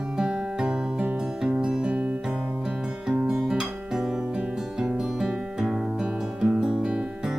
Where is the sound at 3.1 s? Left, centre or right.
Centre.